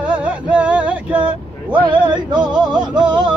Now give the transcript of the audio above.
leke wey lo lo.